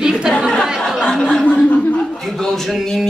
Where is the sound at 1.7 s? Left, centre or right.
Left.